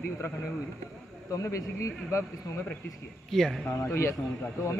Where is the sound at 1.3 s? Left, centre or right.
Left.